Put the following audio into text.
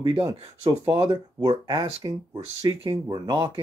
Be done. So, Father, we're asking, we're seeking, we're knocking.